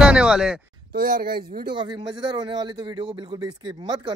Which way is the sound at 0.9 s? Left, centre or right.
Right.